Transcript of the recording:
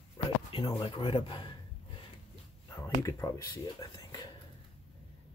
Right, you know, like right up. Oh, you could probably see it, I think.